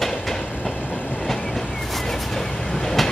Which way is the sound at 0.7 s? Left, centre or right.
Left.